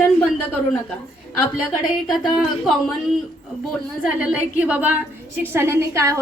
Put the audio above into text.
बंद करू नका. आपल्याकडे एक आता कॉमन बोलणं झालेलं आहे की बाबा शिक्षणाने काय.